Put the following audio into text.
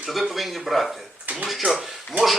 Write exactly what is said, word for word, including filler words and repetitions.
То ви повинні брати, тому що може.